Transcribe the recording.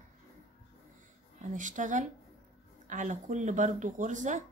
هنشتغل على كل برضو غرزة.